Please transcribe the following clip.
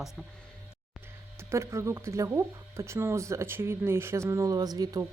Тепер продукти для губ. Почну з очевидної ще з минулого звіту.